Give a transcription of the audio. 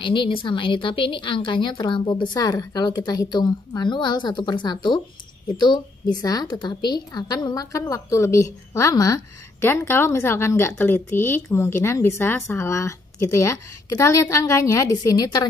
Ini sama ini, tapi ini angkanya terlampau besar. Kalau kita hitung manual satu persatu itu bisa, tetapi akan memakan waktu lebih lama, dan kalau misalkan nggak teliti kemungkinan bisa salah gitu ya. Kita lihat angkanya di sini.